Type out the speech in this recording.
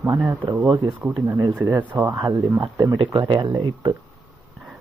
ಮನೆ ಹತ್ರ ಹೋಗಿ ಸ್ಕೂಟಿನ ನಿಲ್ಲಿಸಿದೆ. ಸೊ ಅಲ್ಲಿ ಮತ್ತೆ ಮಿಟುಕ್ಲಾಟಿ ಅಲ್ಲೇ ಇತ್ತು.